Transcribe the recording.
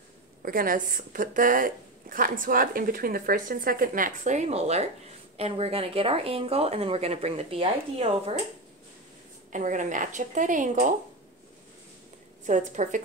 We're going to put the cotton swab in between the first and second maxillary molar, and we're going to get our angle, and then we're going to bring the BID over, and we're going to match up that angle so it's perfectly.